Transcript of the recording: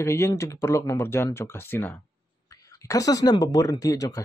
Ka yeng jong ki perlok nomarjan jong ka Hasina. Ki kharsa snam babur enti jong ka.